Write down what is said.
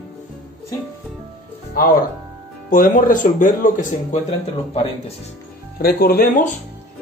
¿Sí? Ahora, podemos resolver lo que se encuentra entre los paréntesis. Recordemos